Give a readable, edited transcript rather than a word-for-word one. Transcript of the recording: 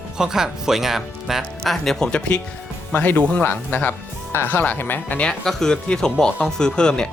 ค่อนข้างสวยงามนะอ่ะเดี๋ยวผมจะพลิกมาให้ดูข้างหลังนะครับ ข้างหลังเห็นไหมอันเนี้ยก็คือที่ผมบอกต้องซื้อเพิ่มเนี่ย